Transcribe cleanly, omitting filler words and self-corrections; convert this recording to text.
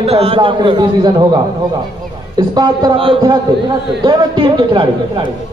फैसला आखिरी डिसीजन होगा, इस बात पर आप लोग ध्यान दें दोनों टीम के खिलाड़ी।